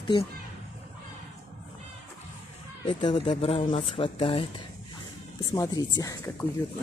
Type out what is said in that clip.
Этого добра у нас хватает. Посмотрите, как уютно.